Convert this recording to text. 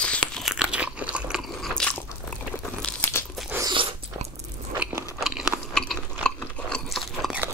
(no speech)